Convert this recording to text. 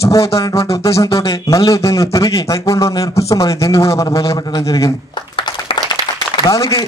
మర్చిపోవద్దనేటువంటి ఉద్దేశంతో మళ్ళీ దీన్ని తిరిగి తైక్వాండో నేర్పిస్తూ మరి దీన్ని కూడా మరి మొదలు పెట్టడం జరిగింది. దానికి